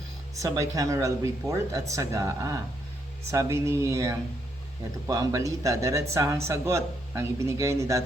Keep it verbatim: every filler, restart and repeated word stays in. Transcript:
Sa bicameral report at sa G A A. Sabi ni, ito po ang balita, diretsahang sagot ang ibinigay ni dating